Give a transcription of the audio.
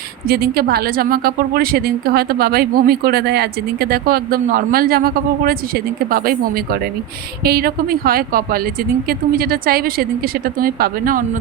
যেদিনকে ভালো জামা কাপড় পরি সেদিনকে হয়তো বাবাই বমি করে দেয়, আর যেদিনকে দেখো একদম নর্মাল জামা কাপড় পরেছি সেদিনকে বাবাই বমি করেনি। এইরকমই হয় কপালে, যেদিনকে তুমি যেটা চাইবে সেদিনকে সেটা তুমি পাবে না, অন্য।